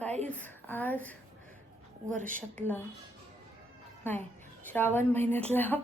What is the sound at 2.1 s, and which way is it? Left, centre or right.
Speech, right.